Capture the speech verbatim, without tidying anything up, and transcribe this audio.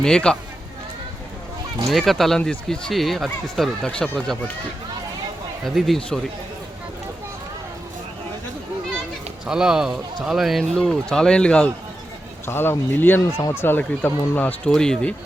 మేక మేక తలను తీసుకొచ్చి అతికిస్తారు దక్ష ప్రజాపతికి. అది దీని స్టోరీ. చాలా చాలా ఏండ్లు, చాలా ఏండ్లు కాదు, చాలా మిలియన్ సంవత్సరాల క్రితం ఉన్న స్టోరీ ఇది.